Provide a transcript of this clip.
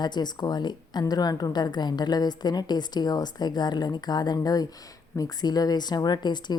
చేసుకోవాలి. అందరూ అంటుంటారు గ్రైండర్లో వేస్తేనే టేస్టీగా వస్తాయి గారెలని. కాదండోయ్, మిక్సీలో వేసినా కూడా టేస్టీ.